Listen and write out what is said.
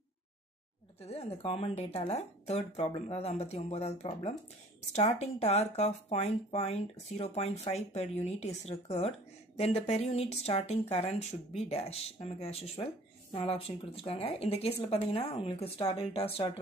அடுத்தது அந்த காமன் டேட்டாவில் தேர்ட் ப்ராப்ளம், அதாவது 59வது problem. Starting torque of 0.5 per unit is required, then the per unit starting current should be dash. நமக்கு as usual நாலு option கொடுத்துருக்காங்க. இந்த கேஸில் பார்த்தீங்கன்னா உங்களுக்கு star delta star.